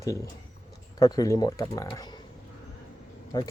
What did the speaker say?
ทีก็คือรีโมทกลับมา